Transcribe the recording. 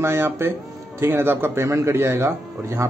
है यहाँ पे, ठीक है, नहीं तो आपका पेमेंट कट जाएगा। और यहाँ।